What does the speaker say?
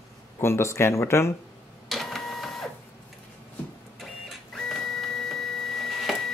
On the scan button.